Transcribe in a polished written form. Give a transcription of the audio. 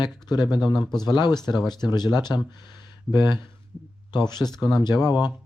Które będą nam pozwalały sterować tym rozdzielaczem, by to wszystko nam działało.